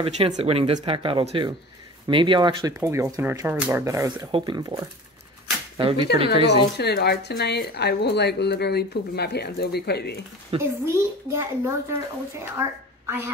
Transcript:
Have a chance at winning this pack battle too. Maybe I'll actually pull the alternate art Charizard that I was hoping for. That would be pretty crazy. Another alternate art tonight, I will like literally poop in my pants. It'll be crazy. If we get another alternate art, I have.